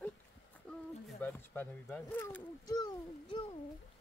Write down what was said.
بعدش بعد همی بعد.